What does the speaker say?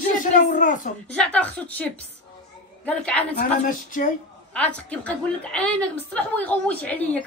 شراو راسهم. جا عطا اختو تشيبس، قال لك أنا ما شفتي. عاد كيبقى يقول لك أنا من الصباح هو يغوت عليا.